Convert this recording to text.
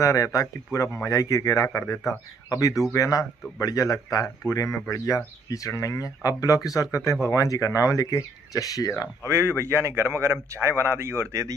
रहता कि पूरा मजा ही किरकिरा कर देता। अभी धूप है ना तो बढ़िया लगता है, पूरे में बढ़िया कीचड़ नहीं है। अब ब्लॉग की शुरुआत करते हैं भगवान जी का नाम लेके। जय श्री राम। अभी अभी भैया ने गर्मा गर्म चाय बना दी और दे दी।